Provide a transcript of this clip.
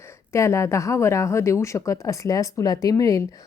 त्याला 10 वराह देऊ शकत असल्यास तुला ते मिळेल.